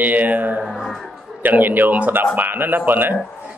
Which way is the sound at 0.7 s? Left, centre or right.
Centre.